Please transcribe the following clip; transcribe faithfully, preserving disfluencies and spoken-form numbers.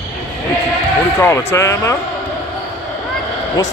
What do you, what do you call a timeout? What's